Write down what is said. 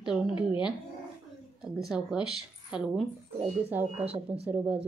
तळून घेऊया. अगदी सावकाश हलवून, तर अगदी सावकाश आपण सर्व बाजू.